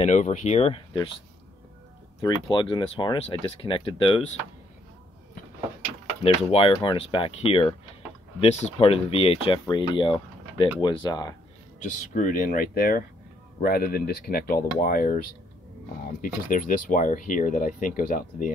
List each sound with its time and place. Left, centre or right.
0.0 s speech: left
2.5 s speech: centre
6.2 s speech: left
12.0 s speech: left
16.2 s speech: left